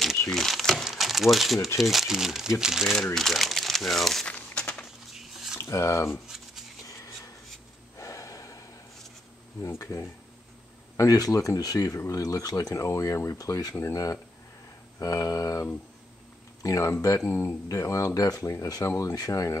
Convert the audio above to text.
And see what it's going to take to get the batteries out. Now, okay, I'm just looking to see if it really looks like an OEM replacement or not. You know, I'm betting, well, definitely assembled in China.